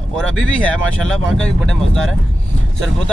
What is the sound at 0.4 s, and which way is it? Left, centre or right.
Speech, centre.